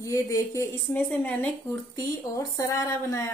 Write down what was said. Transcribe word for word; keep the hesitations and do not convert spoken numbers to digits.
ये देखिए, इसमें से मैंने कुर्ती और शरारा बनाया।